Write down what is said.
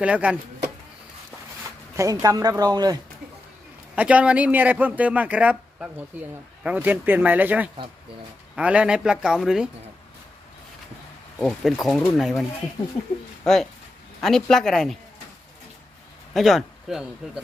ก็แล้วกัน ถ้าเองกำรับรองเลย อาจารย์วันนี้มีอะไรเพิ่มเติมบ้างครับ ปลั๊กหัวเทียนครับ ปลั๊กหัวเทียนเปลี่ยนใหม่แล้วใช่ไหม ครับเดี๋ยวนะครับ เอาแล้วไหนปลั๊กเก่ามาดูดิ นะครับ โอ้เป็นของรุ่นไหนวะนี่ เฮ้ย อันนี้ปลั๊กอะไรนี่อาจารย์ เครื่อง